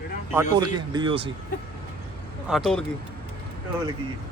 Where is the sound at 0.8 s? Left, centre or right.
Centre.